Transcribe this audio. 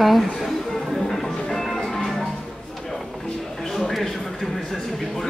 Шукаєш ефективний засіб від болю.